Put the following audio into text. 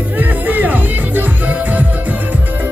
Let me see you.